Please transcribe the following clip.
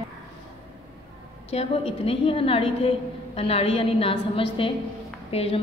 क्या वो इतने ही अनाड़ी थे? अनाड़ी यानी ना समझ थे। पेज।